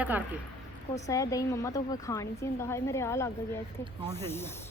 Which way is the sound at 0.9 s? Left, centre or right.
Centre.